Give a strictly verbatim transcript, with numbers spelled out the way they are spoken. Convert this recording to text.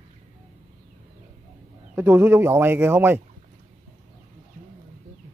Nó chui xuống giống giò mày kìa không ơi.